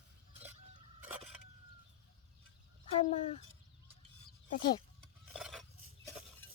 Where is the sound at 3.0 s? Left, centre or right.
Left.